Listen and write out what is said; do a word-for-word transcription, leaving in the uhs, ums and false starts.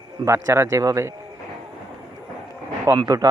বাচ্চারা যেভাবে কম্পিউটার।